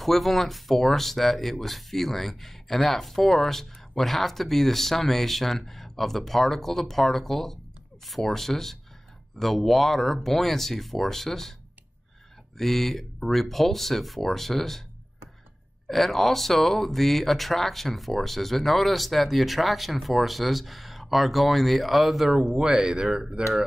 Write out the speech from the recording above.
Equivalent force that it was feeling, and that force would have to be the summation of the particle-to-particle forces, the water buoyancy forces, the repulsive forces, and also the attraction forces. But notice that the attraction forces are going the other way. They're